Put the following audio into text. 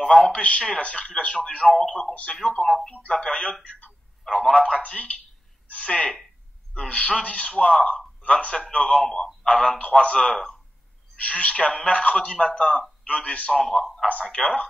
On va empêcher la circulation des gens entre Concello pendant toute la période du pont. Alors dans la pratique, c'est jeudi soir 27 novembre à 23h jusqu'à mercredi matin 2 décembre à 5h.